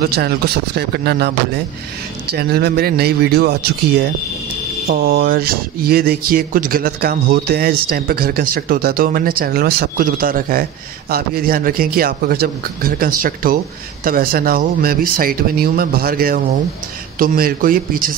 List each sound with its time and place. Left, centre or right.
0.0 s speech: right